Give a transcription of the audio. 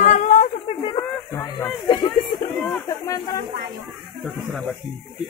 Halo, sepi. Dokumenter. Terus serambet.